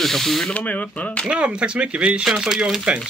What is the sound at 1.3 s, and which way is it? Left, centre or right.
Speech, right.